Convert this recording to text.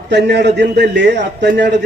10-12 ದಿನದಲ್ಲಿ 10-12.